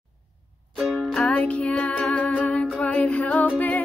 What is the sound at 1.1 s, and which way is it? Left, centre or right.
Music, left.